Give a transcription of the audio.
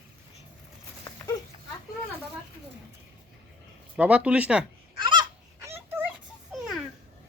বাবা তুলিস না। আরে আমি তুলছি না।